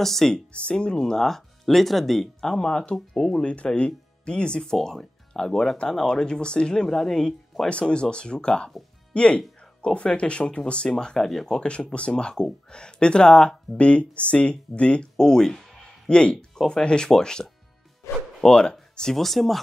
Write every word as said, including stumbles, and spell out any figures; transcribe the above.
C, semilunar. Letra D, amato. Ou letra E, pisiforme. Agora tá na hora de vocês lembrarem aí quais são os ossos do carpo. E aí, qual foi a questão que você marcaria? Qual a questão que você marcou? Letra A, B, C, D ou E? E aí, qual foi a resposta? Ora, se você marcou